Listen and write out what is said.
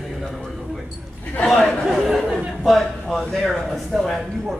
Think of another word real quick. But they are a stellar act. You work.